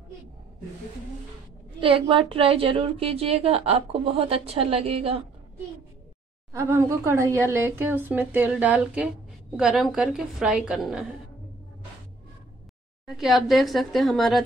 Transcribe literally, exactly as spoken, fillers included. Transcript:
एक बार ट्राई ज़रूर कीजिएगा, आपको बहुत अच्छा लगेगा। अब हमको कढ़ैया लेके उसमें तेल डाल के गरम करके फ्राई करना है। कि आप देख सकते हैं हमारा।